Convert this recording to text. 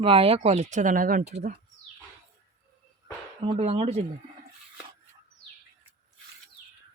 വായ കൊലച്ചതാണ്, അത് കാണിച്ചു കൊടുത്താ. അങ്ങോട്ട് അങ്ങോട്ട് ചെല്ലും.